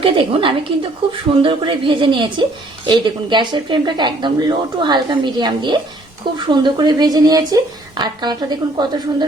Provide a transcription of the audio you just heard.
দেখুন আমি কিন্তু খুব সুন্দর করে ভেজে নিয়েছি। এই দেখুন গ্যাসের ফ্লেমটাকে একদম লো টু হালকা মিডিয়াম দিয়ে খুব সুন্দর করে ভেজে নিয়েছি। আর কালারটা দেখুন কত সুন্দর।